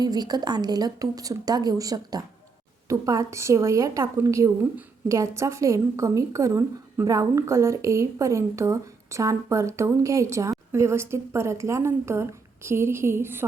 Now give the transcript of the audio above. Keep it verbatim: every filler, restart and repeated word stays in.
विकत आणलेलं तूपसुद्धा घेऊ शकता. तुपात शेवया टाकून घेऊ. गॅसचा फ्लेम कमी करून ब्राऊन कलर येईपर्यंत छान परतवून घ्यायच्या. व्यवस्थित परतल्यानंतर खीर ही.